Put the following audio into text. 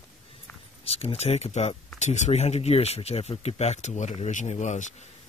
It's going to take about 200-300 years for it to ever get back to what it originally was.